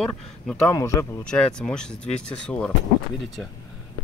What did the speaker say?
Но там уже получается мощность 240. Вот видите.